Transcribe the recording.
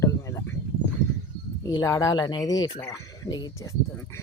మీద ఈ లాడాలు అనేది ఇట్లా బిగించేస్తాను.